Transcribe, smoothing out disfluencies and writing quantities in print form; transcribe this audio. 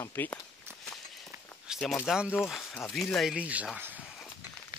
Stiamo andando a Villa Elisa.